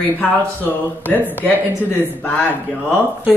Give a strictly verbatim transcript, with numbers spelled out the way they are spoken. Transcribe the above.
Pouch. So let's get into this bag, y'all. So